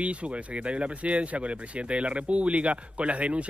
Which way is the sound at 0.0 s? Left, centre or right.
Right.